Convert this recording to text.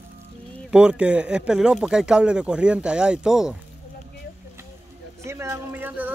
Sí, porque es peligroso, porque hay cables de corriente allá y todo. Sí, me dan $1 millón.